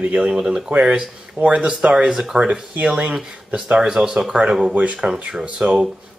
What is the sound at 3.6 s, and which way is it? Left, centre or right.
Speech, right.